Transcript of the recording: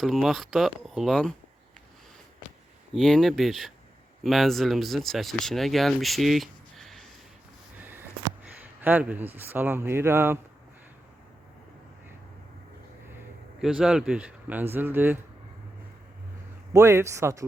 Satılmaqda olan yeni bir mənzilimizin çəkilişinə gəlmişik. Hər birinizi salamlayıram. Gözəl bir mənzildir. Bu ev satılır.